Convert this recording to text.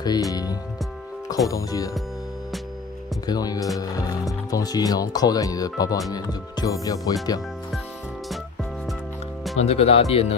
可以扣东西的，你可以弄一个东西，然后扣在你的包包里面，就比较不会掉。那这个拉链呢？